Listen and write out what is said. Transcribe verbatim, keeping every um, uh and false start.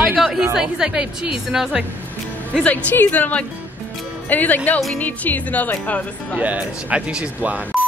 I go, he's like, he's like, babe, cheese. And I was like, he's like, cheese. And I'm like, and he's like, no, we need cheese. And I was like, oh, this is awesome. Yeah, I think she's blonde.